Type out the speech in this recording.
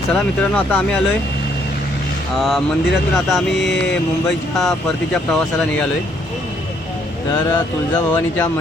चला मित्रांनो, आता आम्ही आलो आहे मंदिरातून. आता आम्ही मुंबईच्या परतीच्या प्रवासाला निघालो आहे. तर तुळजाभवानीच्या.